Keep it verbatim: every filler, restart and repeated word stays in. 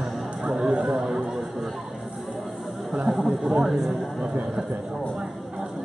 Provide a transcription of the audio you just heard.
Yeah, yeah, no, I work for. But I, okay, okay.